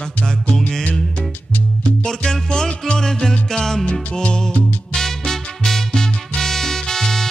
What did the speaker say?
Hasta con él, porque el folclore es del campo.